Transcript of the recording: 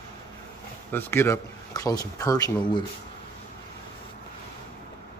Let's get up close and personal with it.